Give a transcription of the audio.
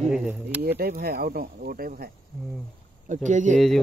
ये टाइप है, आउट वो टाइप है। केजी।